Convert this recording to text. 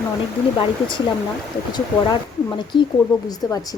অনেক দিনই বাড়িতে ছিলাম না, তো কিছু করার মানে কি করব বুঝতে পারছি।